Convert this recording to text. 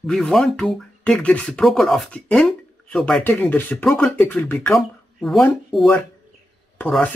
We want to take the reciprocal of the n. So by taking the reciprocal, it will become 1 over